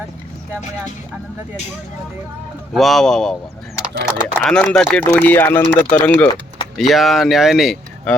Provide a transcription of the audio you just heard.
त्यामुळे आम्ही आनंदात या दिंडीमध्ये. वा वा वा वा. म्हणजे आनंदाचे डोही आनंद तरंग या न्यायाने.